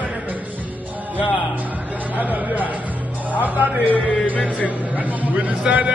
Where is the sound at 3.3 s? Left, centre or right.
Right.